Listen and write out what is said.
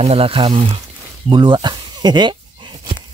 นละคำบุลัว